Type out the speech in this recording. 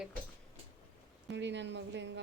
ನೋಡಿ, ನನ್ನ ಮಗಳು ಹೆಂಗೆ.